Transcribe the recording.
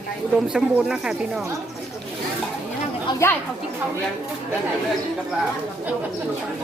อุดมสมบูรณ์นะคะพี่น้อง เอาย่ายเขากินเขา